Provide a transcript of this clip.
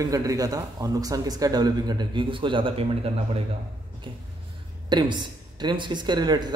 Country का था और नुकसान किसका, डेवलपिंग कंट्री, क्योंकि उसको ज़्यादा पेमेंट करना पड़ेगा। ओके, ट्रिम्स किसके रिलेटेड?